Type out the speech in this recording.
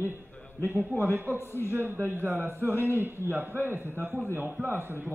Les concours avec Oxygène d'Aïda, la sœur aînée qui après s'est imposée en place.